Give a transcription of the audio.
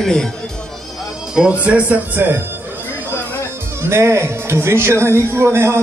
От все сърце. Не, довиждане никога няма.